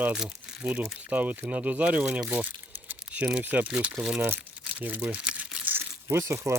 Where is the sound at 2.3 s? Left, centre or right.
Right.